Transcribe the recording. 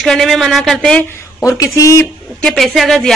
करने में मना करते हैं और किसी के पैसे अगर।